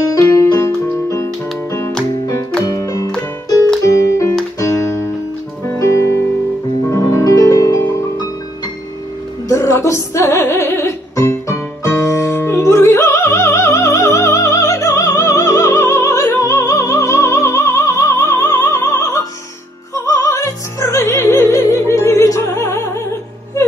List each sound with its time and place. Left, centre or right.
0.2 s music: left
5.8 s music: left
9.5 s music: left